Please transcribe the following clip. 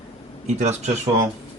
I teraz przeszło.